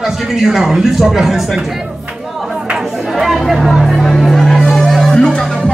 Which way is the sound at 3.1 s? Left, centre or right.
Centre.